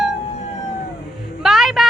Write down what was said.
Bye bye.